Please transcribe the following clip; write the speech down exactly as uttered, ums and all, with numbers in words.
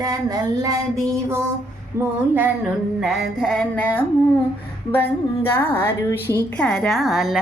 నల్లదివో మూలనున్న ధనము బంగారు శిఖరాల.